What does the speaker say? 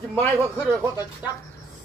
ไม้เขาขึ้นเลยเขาก็จับ